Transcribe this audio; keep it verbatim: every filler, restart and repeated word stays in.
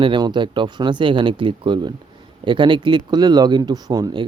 মতো একটা অপশন আছে, এখানে ক্লিক করবেন। এখানে ক্লিক করলে log in two phone.